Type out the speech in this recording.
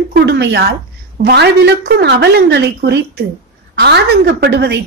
கொடுமையால் வாழ்விழக்கும் அவலங்களை குறித்து ஆதங்கப்படுவதை.